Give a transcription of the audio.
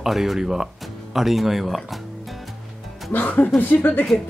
あれよりは、あれ以外は。後ろで。